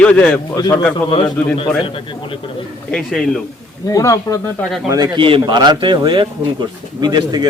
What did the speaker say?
ওই যে সরকার পতনের দুদিন পরে এই সেই লোক কোনো অপরাধ নয়, টাকা মানে কি ভাড়াটে হয়ে খুন করছে বিদেশ থেকে।